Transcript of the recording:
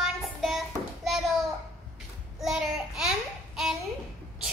The letter M, N.